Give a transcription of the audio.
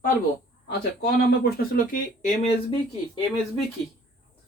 পারবো। আচ্ছা, ক নাম্বার প্রশ্ন ছিল কি, এমএসবি কি? এমএসবি কি?